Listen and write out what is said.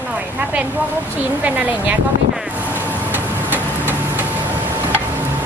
หน่อย ถ้าเป็นพวกลูกชิ้นเป็นอะไรอย่างเงี้ยก็ไม่นาน